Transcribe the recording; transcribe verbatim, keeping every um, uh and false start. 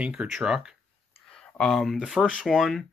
Tanker truck. Um, the first one.